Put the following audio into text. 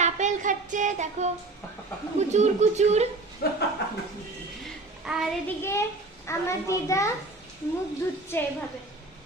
Apple খাচ্ছে, দেখো কুচুর কুচুর। আর এদিকে আমার দিদা মুখ ধুচ্ছে এভাবে।